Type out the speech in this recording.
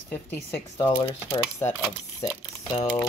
$56 for a set of 6. So